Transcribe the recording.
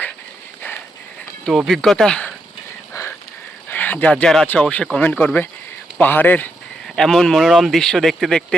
তো অভিজ্ঞতা যার যার আছে অবশ্যই কমেন্ট করবে। পাহাড়ের এমন মনোরম দৃশ্য দেখতে দেখতে।